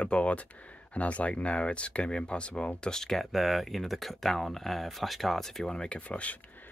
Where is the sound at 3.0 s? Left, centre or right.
Centre.